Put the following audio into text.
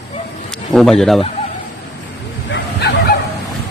အိၣ်ဘၣ်ယဒၣ်ဘၣ်.